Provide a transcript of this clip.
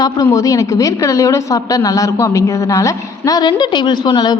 சாப்பிடும்போது எனக்கு வேர்க்கடலையோடு சாப்பிட்டா நல்லாயிருக்கும் அப்படிங்கிறதுனால நான் 2 டேபிள் ஸ்பூன் அளவு.